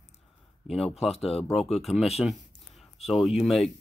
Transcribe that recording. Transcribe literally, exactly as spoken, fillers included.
You know, plus the broker commission. So you make